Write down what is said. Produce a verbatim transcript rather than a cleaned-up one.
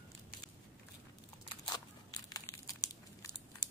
(no speech)